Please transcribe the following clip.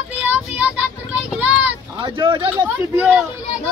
पियो पियो, 10 रुपए गिलास। आ जाओ, आ जाओ, लस्सी पियो।